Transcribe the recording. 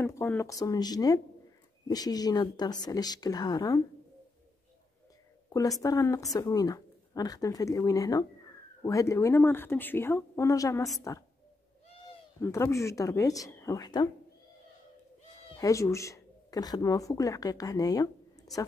كنبقاو نقصوا من الجناب باش يجينا الضرس على شكل هرم. كل سطر غنقص عوينه، غنخدم في هاد العوينة هنا وهاد العوينة ما غنخدمش فيها، ونرجع مع السطر نضرب جوج ضربات، ها وحده ها جوج، كنخدموها فوق العقيقة هنايا. صافي.